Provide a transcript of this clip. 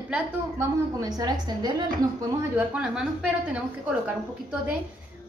El plato vamos a comenzar a extenderlo, nos podemos ayudar con las manos, pero tenemos que colocar un poquito de